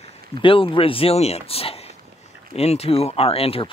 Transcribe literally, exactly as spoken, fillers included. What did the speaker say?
Build resilience into our enterprise.